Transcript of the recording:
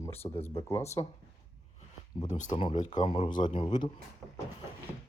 Mercedes B-класа. Будемо встановлювати камеру заднього виду.